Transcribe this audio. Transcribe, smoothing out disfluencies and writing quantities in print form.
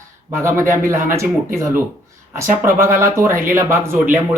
भागामध्ये आम्ही लहानाचे मोठे झालो, अशा प्रभागाला तो राहिलेला भाग जोडल्यामुळे.